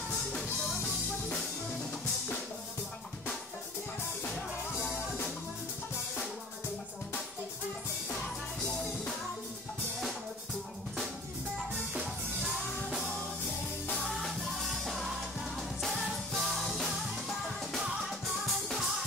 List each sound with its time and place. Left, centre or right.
8.1 s music: centre
11.9 s music: right
14.0 s music: centre